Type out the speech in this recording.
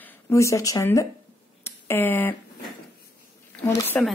Lui si accende e modestamente.